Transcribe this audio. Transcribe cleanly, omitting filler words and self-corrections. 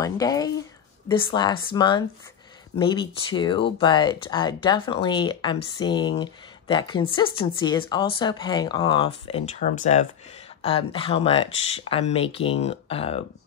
One day this last month, maybe two, but definitely I'm seeing that consistency is also paying off in terms of how much I'm making.